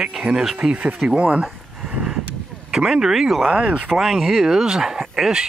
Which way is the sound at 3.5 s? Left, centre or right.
Right.